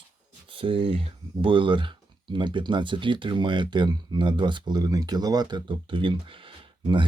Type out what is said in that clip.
Цей бойлер на 15 літрів має тен на 2,5 кВт, тобто він.